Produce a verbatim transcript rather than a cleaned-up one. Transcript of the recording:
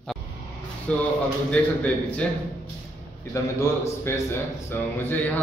सो, आप लोग देख सकते हैं पीछे इधर में दो स्पेस है। सो, मुझे यहाँ।